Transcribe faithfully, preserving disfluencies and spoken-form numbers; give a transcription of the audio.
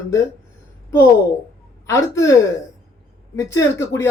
வந்து இப்போது அடுத்து மிச்சம் இருக்கக்கூடிய.